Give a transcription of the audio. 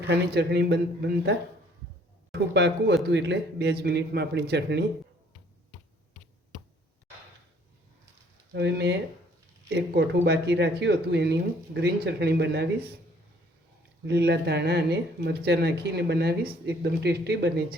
કોઠાની ચટણી બનતા કોઠું પાકું હતું એટલે 2 જ મિનિટમાં આપણી ચટણી. હવે મેં એક કોઠું બાકી રાખ્યું હતું, એની હું ગ્રીન ચટણી બનાવીશ. લીલા ધાણા અને મરચાં નાખીને બનાવીશ, એકદમ ટેસ્ટી બને છે.